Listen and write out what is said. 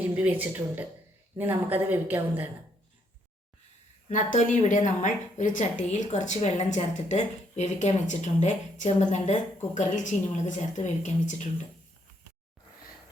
തിരുമ്പി വെച്ചിട്ടുണ്ട്. ഇനി നമുക്കത് വേവിക്കാവുന്നതാണ്. നത്തോലി ഇവിടെ നമ്മൾ ഒരു ചട്ടിയിൽ കുറച്ച് വെള്ളം ചേർത്തിട്ട് വേവിക്കാൻ വെച്ചിട്ടുണ്ട്. ചെമ്പുതണ്ട് കുക്കറിൽ ചീനിമുളക് ചേർത്ത് വേവിക്കാൻ വെച്ചിട്ടുണ്ട്.